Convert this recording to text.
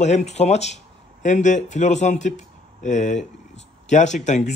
Hem tutamaç hem de floresan tip gerçekten güzel.